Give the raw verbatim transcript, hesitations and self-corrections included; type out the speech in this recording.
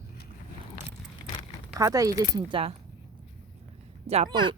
가자, 이제 진짜. 이제 아빠.